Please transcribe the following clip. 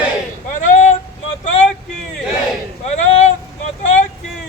Bharat Mata key, Bharat Mata key.